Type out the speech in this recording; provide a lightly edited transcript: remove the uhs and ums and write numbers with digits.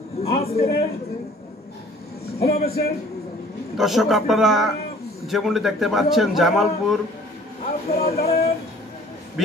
দর্শক, আপনারা যেমনটি দেখতে পাচ্ছেন জামালপুর।